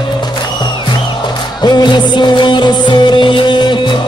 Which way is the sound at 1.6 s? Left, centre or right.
Left.